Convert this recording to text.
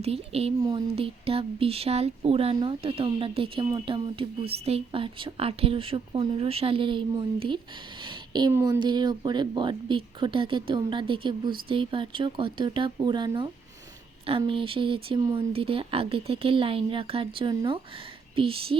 এই মন্দিরটা বিশাল পুরানো, তো তোমরা দেখে মোটামুটি বুঝতেই পারছো 1815 সালের এই মন্দির। এই মন্দিরের ওপরে বট বৃক্ষটাকে তোমরা দেখে বুঝতেই পারছো কতটা পুরানো। আমি এসে গেছি মন্দিরে আগে থেকে লাইন রাখার জন্য। পিসি।